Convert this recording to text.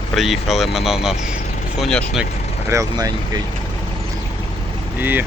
Приїхали ми на наш соняшник грязненький. І